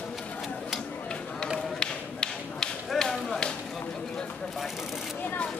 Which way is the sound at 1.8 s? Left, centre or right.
Left.